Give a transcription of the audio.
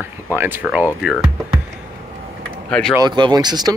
Lines for all of your hydraulic leveling systems.